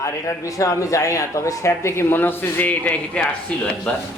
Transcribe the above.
আর এটার বিষয় আমি জানি না, তবে স্যার দেখি মনে হচ্ছে যে এটা হিটে আসছিল একবার।